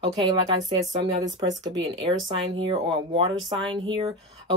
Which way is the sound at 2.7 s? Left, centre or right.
Right.